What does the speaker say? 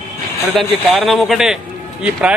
మరి దానికి కారణం ఒకటే, ఈ.